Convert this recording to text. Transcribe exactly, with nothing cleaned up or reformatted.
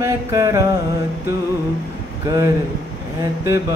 मैं करा तू कर एतबार।